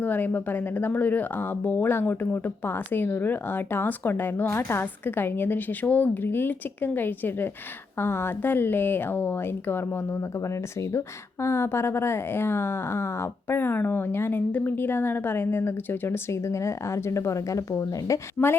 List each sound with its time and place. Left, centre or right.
0.0 s a woman's voice: left